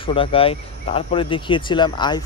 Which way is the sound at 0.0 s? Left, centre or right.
Centre.